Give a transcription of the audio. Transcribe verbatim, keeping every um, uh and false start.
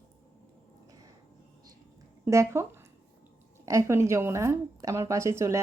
দেখো এখনই যমুনা আমার পাশে চলে।